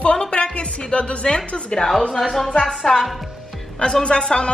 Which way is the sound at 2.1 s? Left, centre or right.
Centre.